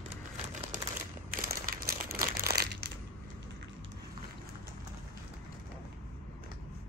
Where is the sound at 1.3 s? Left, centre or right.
Right.